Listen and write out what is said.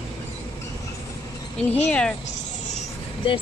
In here, there's